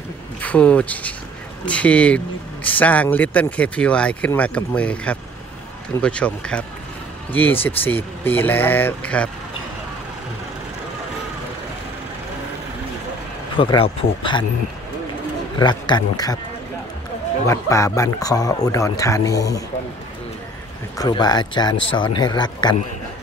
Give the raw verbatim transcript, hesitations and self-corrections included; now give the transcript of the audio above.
ผู้ ที่สร้าง Little เค พี วาย ขึ้นมากับมือครับ ท่านผู้ชมครับ ยี่สิบสี่ ปีแล้วครับ พวกเราผูกพัน รักกันครับ วัดป่าบ้านคออุดรธานี ครูบาอาจารย์สอนให้รักกัน